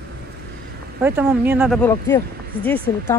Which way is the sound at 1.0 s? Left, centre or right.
Centre.